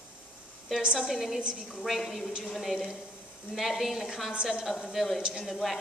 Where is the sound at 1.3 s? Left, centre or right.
Right.